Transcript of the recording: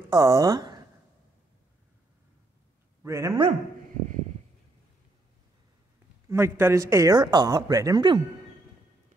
A random room. Like, that is air, a random room.